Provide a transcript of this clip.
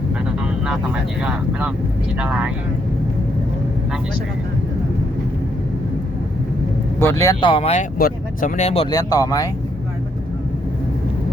ไม่ต้องนั่งสมาธิก็ไม่ต้องคิดอะไร นั่งเฉย บทเรียนต่อไหมบทสามเณรบทเรียนต่อไหม